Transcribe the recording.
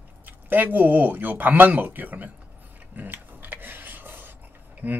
빼고 요 반만 먹을게요, 그러면.